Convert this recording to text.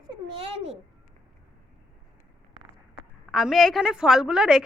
নিয়ে নি। আমি এখানে ফলগুলো রেখে।